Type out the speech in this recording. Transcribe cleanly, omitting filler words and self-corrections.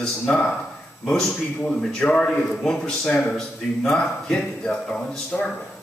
Does not. Most people, the majority of the one percenters, do not get the death penalty to start with.